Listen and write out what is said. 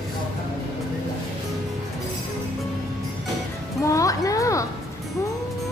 ເໝາະເນາະ.